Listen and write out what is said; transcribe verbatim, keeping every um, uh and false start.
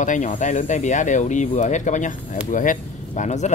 Tay nhỏ, tay lớn, tay bé đều đi vừa hết các bác nhá. Đấy, vừa hết và nó rất là.